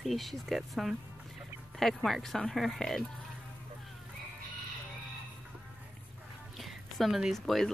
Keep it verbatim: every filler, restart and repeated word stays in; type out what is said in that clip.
See, she's got some peck marks on her head. Some of these boys